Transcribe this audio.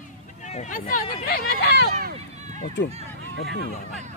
Oh, masuk, Zikri, masuk. Oh, Cun. Aduh.